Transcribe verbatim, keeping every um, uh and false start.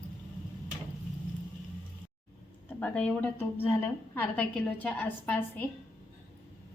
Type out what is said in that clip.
तर बघा, एवढं तूप झालं, अर्धा किलोच्या आसपास आहे.